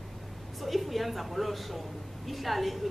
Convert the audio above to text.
So if uyenza ngolo hlobo ihlale.